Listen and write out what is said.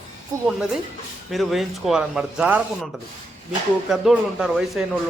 ఉన్నది మీరు వేయించుకోవాలన్నమాట, జారకుండా ఉంటుంది. మీకు పెద్దోళ్ళు ఉంటారు, వయసు అయిన వాళ్ళు.